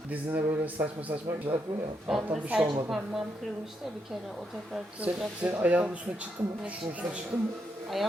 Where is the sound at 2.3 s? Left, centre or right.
Centre.